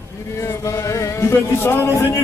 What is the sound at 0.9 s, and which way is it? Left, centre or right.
Music, left.